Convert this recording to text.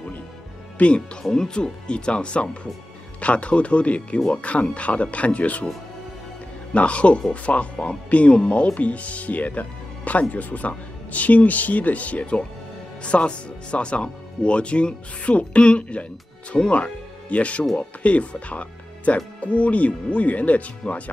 里，并同住一张上铺。他偷偷地给我看他的判决书，那厚厚发黄并用毛笔写的判决书上清晰地写着：杀死杀伤我军数 N 人，从而也使我佩服他在孤立无援的情况下。